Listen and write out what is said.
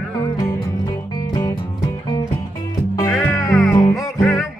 Yeah, love him.